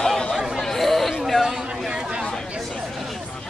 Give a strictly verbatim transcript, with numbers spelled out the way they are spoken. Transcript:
No.